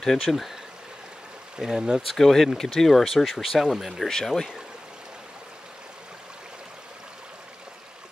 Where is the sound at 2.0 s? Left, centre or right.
Centre.